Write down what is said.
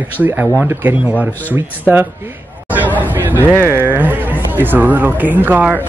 Actually, I wound up getting a lot of sweet stuff. There is a little Gengar.